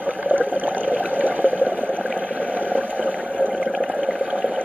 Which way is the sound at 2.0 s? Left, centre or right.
Centre.